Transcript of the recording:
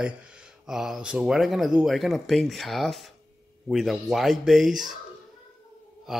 So what I'm gonna do, I'm gonna paint half with a white base.